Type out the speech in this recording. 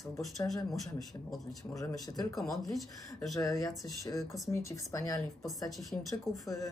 Bo szczerze, możemy się modlić, możemy się tylko modlić, że jacyś kosmici wspaniali w postaci Chińczyków.